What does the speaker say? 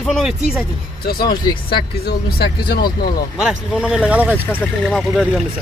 Telefon nomeri tez ayting. 93 868 16 00. Mana shu telefon nomerlarga aloqaga chiqasizlar kimga ma'qul bo'ladigan bo'lsa.